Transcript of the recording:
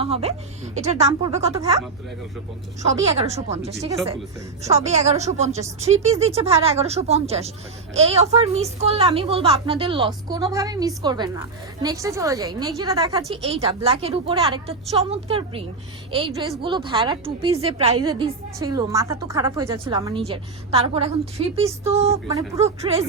হবে। এটার দাম পড়বে কত ভাইয়া? মাত্র 1150। সবই 1150, ঠিক আছে? সবগুলো same। সবই 1150। থ্রি পিস দিচ্ছে ভাইরা 1150। এই অফার মিস করলে আমি বলবো আপনাদের লস, কোনোভাবে মিস করবেন না। নেক্সটে চলে যাই। নেক্সট যেটা দেখাচ্ছি এইটা ব্ল্যাকের উপরে আরেকটা চমৎকার প্রিন্ট। এই ড্রেসগুলো ভাইরা টু পিস যে প্রাইসে দিচ্ছিল, মাথা তো খারাপ হয়ে যাচ্ছিল আমার নিজের। তারপর এখন থ্রি পিস তো মানে পুরো ক্রেজি।